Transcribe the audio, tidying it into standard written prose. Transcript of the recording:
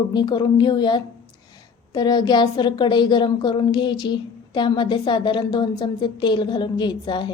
फोडणी करून घेऊयात. तर गॅसवर कढई गरम करून घ्यायची, त्यामध्ये साधारण 2 चमचे तेल घालून घ्यायचं आहे.